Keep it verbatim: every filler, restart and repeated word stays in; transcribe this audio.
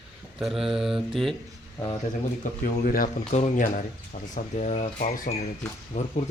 तर अ, ते अ, त्याच्यामध्ये कप्पे वगैरे आपण करून घेणार आहे. आता सध्या पावसामुळे ते भरपूर.